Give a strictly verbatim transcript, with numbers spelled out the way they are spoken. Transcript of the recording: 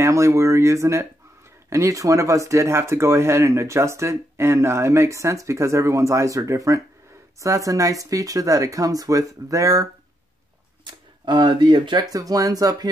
Family, we were using it, and each one of us did have to go ahead and adjust it, and uh, it makes sense because everyone's eyes are different. So that's a nice feature that it comes with there. Uh, the objective lens up here.